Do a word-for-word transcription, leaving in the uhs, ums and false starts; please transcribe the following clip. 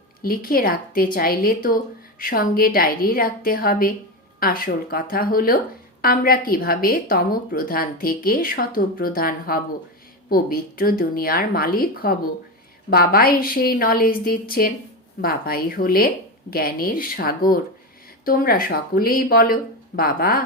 লিখে রাখতে চাইলে তো সঙ্গে ডায়েরি রাখতে হবে। আসল কথা হলো, আমরা কিভাবে তমপ্রধান থেকে শতপ্রধান হব, পবিত্র দুনিয়ার মালিক হব। বাবা এসেই নলেজ দিচ্ছেন। বাবাই হলেন জ্ঞানের সাগর। তোমরা সকলেই বলো, বাবা।